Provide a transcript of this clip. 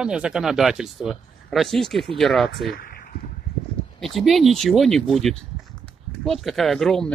Законодательство Российской Федерации. И тебе ничего не будет. Вот какая огромная.